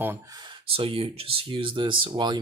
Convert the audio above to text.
So you just use this while you